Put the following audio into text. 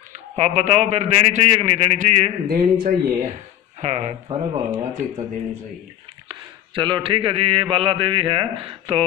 आप बताओ फिर, देनी चाहिए कि नहीं देनी चाहिए? देनी चाहिए। हाँ, फर्क होगा तो देनी चाहिए। चलो ठीक है जी, ये बाला देवी है तो।